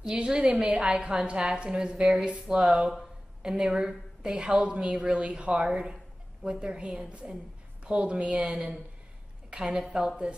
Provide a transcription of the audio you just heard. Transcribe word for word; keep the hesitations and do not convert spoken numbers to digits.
Usually they made eye contact and it was very slow, and they were they held me really hard with their hands and pulled me in, and I kind of felt this.